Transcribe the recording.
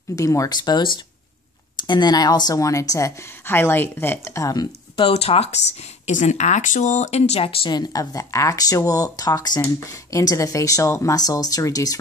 Be more exposed. And then I also wanted to highlight that Botox is an actual injection of the actual toxin into the facial muscles to reduce